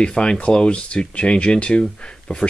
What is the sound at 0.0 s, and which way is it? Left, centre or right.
Speech, left.